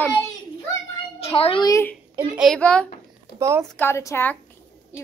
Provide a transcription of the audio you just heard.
Charlie and Ava both got attacked.